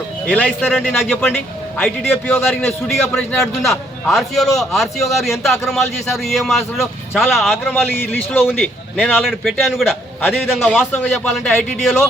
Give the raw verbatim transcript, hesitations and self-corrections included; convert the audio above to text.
ఎలా ఇస్తారండి నాకు చెప్పండి. ఐటీడీఏ పిఓ గారికి నేను సూటిగా ప్రశ్న అడుగుతున్నా. ఆర్సీఓలో ఆర్సీఓ గారు ఎంత అక్రమాలు చేశారు? ఏ మాసంలో చాలా అక్రమాలు ఈ లిస్టులో ఉంది, నేను ఆల్రెడీ పెట్టాను కూడా. అదేవిధంగా వాస్తవంగా చెప్పాలంటే ఐటీడీఏలో.